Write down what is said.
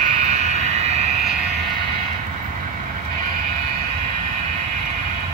(no speech)